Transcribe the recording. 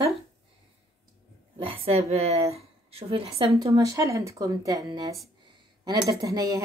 على حساب، شوفي الحساب نتوما شحال عندكم نتاع الناس. أنا درت هنايا.